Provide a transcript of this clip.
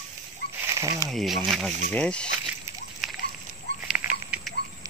Ah, hilang lagi guys.